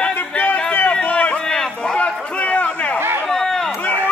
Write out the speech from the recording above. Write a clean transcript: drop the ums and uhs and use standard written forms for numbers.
Put them guns down, boys. We got to clear out now. Clear.